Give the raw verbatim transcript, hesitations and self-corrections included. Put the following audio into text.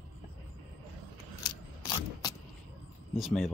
This may have